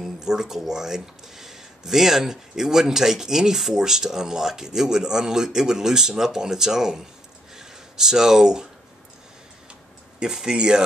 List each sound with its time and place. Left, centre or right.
0.0 s speech: centre
7.5 s a sound: centre
10.2 s speech: centre